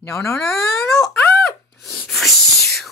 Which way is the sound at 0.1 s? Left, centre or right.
Centre.